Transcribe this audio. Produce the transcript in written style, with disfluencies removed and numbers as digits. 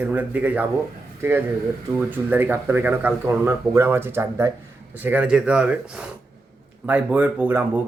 সেলুনের দিকে যাবো, ঠিক আছে? একটু চুলদাড়ি কাটতে হবে, কেন কালকে অনন্যার প্রোগ্রাম আছে চাকদায়, তো সেখানে যেতে হবে। ভাই বউয়ের প্রোগ্রাম, বউ।